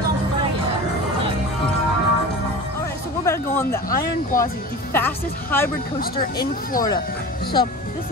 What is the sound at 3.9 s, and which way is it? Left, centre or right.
Speech, left.